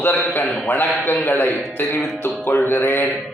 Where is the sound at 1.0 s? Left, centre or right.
Left.